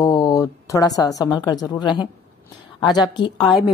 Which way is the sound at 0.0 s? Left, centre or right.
Centre.